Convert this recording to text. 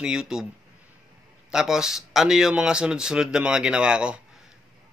Ni YouTube. Tapos, ano yung mga sunod-sunod na mga ginawa ko.